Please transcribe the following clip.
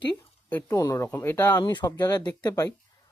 একটু অন্যরকম। এটা আমি সব জায়গায় দেখতে পাই।